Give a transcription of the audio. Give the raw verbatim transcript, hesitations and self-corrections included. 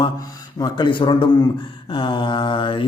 மக்களை சுரண்டும்.